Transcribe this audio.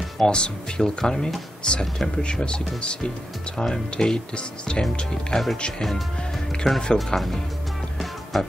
Awesome fuel economy, set temperature as you can see, time, date, distance to empty, average, and current fuel economy. I